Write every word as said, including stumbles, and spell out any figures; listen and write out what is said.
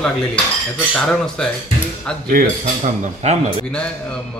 लागलेली आहे. याचं कारण असं आहे की आज थांब थांब थांब ना. विनाय.